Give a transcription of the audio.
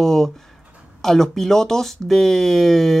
A los pilotos de.